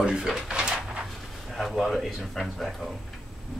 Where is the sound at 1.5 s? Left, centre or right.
Centre.